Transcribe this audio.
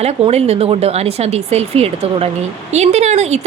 കോണിൽ നിന്നുകൊണ്ട് അനുശാന്തി സെൽഫി എടുത്തു തുടങ്ങി. എന്തിനാണ് ഇത്ര